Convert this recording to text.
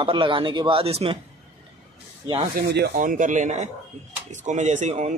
पर लगाने के बाद इसमें यहाँ से मुझे ऑन कर लेना है। इसको मैं जैसे ही ऑन